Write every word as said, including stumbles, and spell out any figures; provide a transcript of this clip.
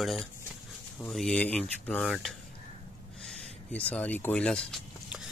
है और ये इंच प्लांट, ये सारी कोयला।